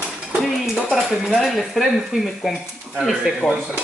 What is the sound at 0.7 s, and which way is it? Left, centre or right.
Speech, centre.